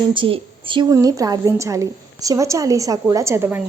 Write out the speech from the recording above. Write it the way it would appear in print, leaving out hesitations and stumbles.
శివుణ్ణి ప్రార్థించాలి. శివ చాలీసా కూడా చదవండి.